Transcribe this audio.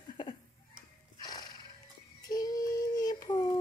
Teeny.